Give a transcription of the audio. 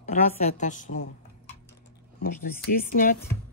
Раз и отошло. Можно здесь снять.